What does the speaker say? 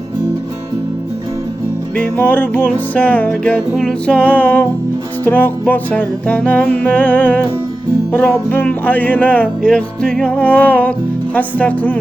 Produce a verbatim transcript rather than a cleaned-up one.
Bemor bo'lsa agar ul zot, titroq bosar tanamni. Robbim ayla ehtiyot, xasta qil.